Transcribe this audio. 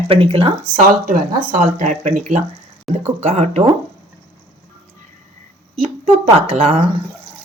பண்ணிக்கலாம். சால்ட் வேணால் salt add பண்ணிக்கலாம். இந்த குக் ஆகட்டும். இப்போ பார்க்கலாம்.